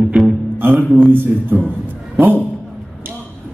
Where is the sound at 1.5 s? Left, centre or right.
Right.